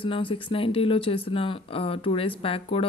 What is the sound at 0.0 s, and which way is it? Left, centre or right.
Speech, left.